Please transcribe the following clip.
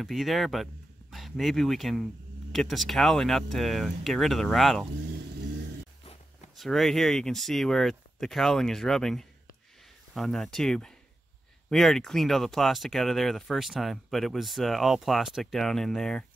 Be there, but maybe we can get this cowling up to get rid of the rattle. So right here you can see where the cowling is rubbing on that tube. We already cleaned all the plastic out of there the first time, but it was all plastic down in there.